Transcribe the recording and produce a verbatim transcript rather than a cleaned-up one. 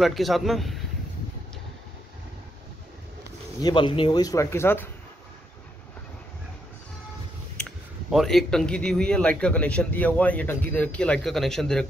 Flat के साथ में। ये बालकनी हो गई इस फ्लैट के साथ, और एक टंकी दी हुई है, लाइट का कनेक्शन दिया हुआ है। ये टंकी दे रखी है, लाइट का कनेक्शन दे रखा।